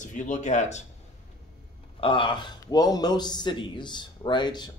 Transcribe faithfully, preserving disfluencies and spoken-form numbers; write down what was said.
If you look at, uh, well, most cities, right,